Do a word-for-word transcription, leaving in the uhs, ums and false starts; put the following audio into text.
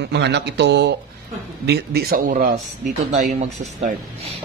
Mga anak, ito di, di sa oras. Dito tayo magsa-start.